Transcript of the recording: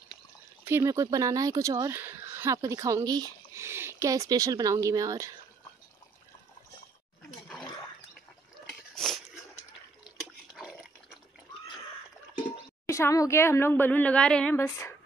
फिर मेरे को बनाना है कुछ और, आपको दिखाऊंगी क्या स्पेशल बनाऊंगी मैं। और शाम हो गया, हम लोग बलून लगा रहे हैं बस।